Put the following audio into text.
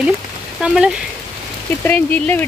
നമ്മൾ ഇത്രയും ജില്ല.